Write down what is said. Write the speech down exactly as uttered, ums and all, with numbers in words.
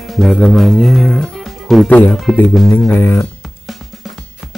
Dalamannya kulitnya ya putih bening kayak.